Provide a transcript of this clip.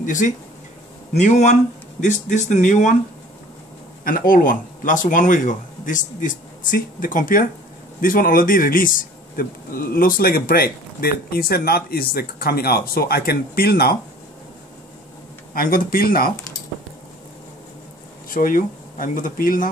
You see, new one, this is the new one and old one. Last 1 week ago. This see the compare. This one already released. The looks like a break. The inside nut is coming out. So I can peel now. I'm going to peel now. Show you. I'm going to peel now.